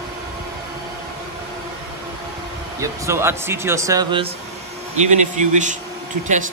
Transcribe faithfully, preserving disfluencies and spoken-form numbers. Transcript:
Yep, so at C T O servers, even if you wish to test